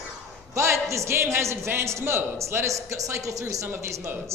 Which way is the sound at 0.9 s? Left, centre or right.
Right.